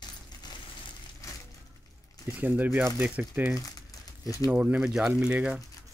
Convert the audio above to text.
इसके अंदर भी आप देख सकते हैं, इसमें ओढ़ने में जाल मिलेगा।